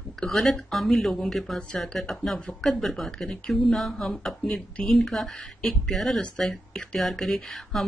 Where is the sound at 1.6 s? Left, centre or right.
Centre.